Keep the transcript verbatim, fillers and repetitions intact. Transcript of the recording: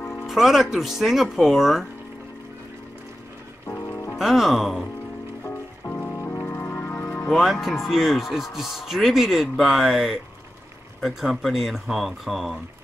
Product of Singapore. Oh. Well, I'm confused. It's distributed by a company in Hong Kong.